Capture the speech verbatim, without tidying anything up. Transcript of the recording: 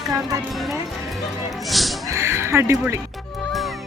തന്നെ അടിപൊളി.